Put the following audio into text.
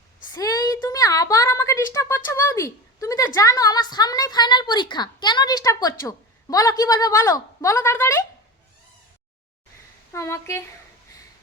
সেই তুমি আবার আমাকে ডিস্টার্ব করছো বৌদি? তুমি তো জানো আমার সামনেই ফাইনাল পরীক্ষা, কেন ডিস্টার্ব করছো? বলো কি বলবে, বলো বলো তাড়াতাড়ি। আমাকে।